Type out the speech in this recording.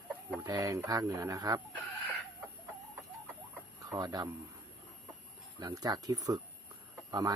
หูแดงภาคเหนือนะครับ คอดำ หลังจากที่ฝึก ประมาณ